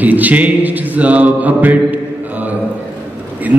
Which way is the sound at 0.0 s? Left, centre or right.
Right.